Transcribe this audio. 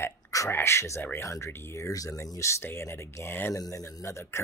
That crashes every 100 years, and then you stay in it again, and then another